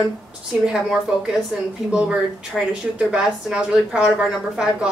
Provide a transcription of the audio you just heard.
Seemed to have more focus, and people were trying to shoot their best, and I was really proud of our number 5 golf.